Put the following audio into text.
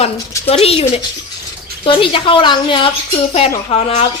ตัวที่อยู่ใน ตัวที่จะเข้ารังเนี่ยครับคือแฟนของเขานะครับ